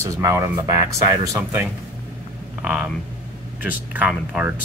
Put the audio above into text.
Is mounted on the backside or something. Just common parts.